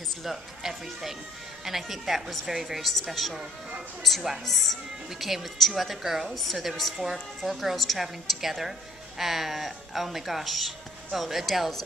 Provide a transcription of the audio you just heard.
His look, everything. And I think that was very, very special to us. We came with two other girls, so there was four girls traveling together. Oh my gosh. Well, Adele's.